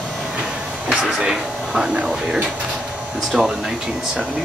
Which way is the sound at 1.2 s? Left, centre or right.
Centre.